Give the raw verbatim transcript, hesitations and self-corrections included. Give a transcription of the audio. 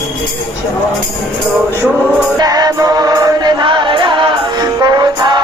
চন্দ্র সূর্য এমন ধারা কোথাও।